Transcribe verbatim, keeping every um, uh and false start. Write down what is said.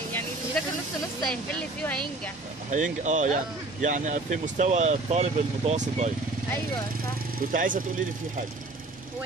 يعني اللي بيذاكر نص نص هيحل فيه وهينجح. هينج آه يعني يعني في مستوى الطالب المتوسط. طيب. أيوه صح. كنت عايزه تقولي لي في حاجة. هو.